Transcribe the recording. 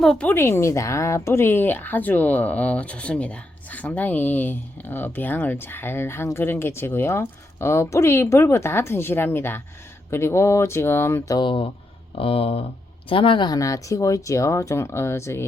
뭐 뿌리입니다. 뿌리 아주 좋습니다. 상당히 배양을 잘 한 그런 개체고요. 뿌리 bulb 다 튼실합니다. 그리고 지금 또 자마가 하나 튀고 있지요. 좀 저기.